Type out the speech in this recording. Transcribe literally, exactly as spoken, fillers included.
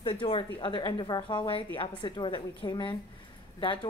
The door at the other end of our hallway, the opposite door that we came in, that door.